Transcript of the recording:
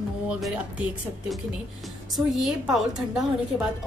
No अगर आप देख सकते हो कि नहीं। सो ये बाउल ठंडा होने के बाद।